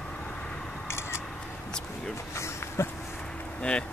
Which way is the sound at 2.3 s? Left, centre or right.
Left.